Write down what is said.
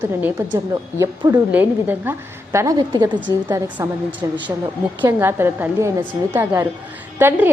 నేపథ్యంలో ఎప్పుడూ లేని విధంగా తన వ్యక్తిగత జీవితానికి సంబంధించిన విషయంలో ముఖ్యంగా తన తల్లి అయిన సునీత గారు తండ్రి.